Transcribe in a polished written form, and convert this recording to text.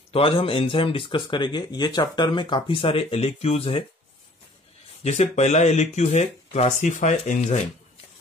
तो आज हम एंजाइम डिस्कस करेंगे। ये चैप्टर में काफी सारे एलएक्यूज है। जैसे पहला एलएक्यू है क्लासिफाई एंजाइम।